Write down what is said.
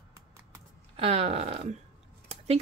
I think